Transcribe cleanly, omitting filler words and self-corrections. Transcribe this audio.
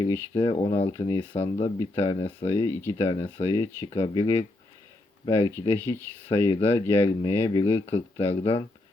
İşte 16 Nisan'da bir tane sayı, iki tane sayı çıkabilir. Belki de hiç sayı da gelmeyebilir 40'lardan.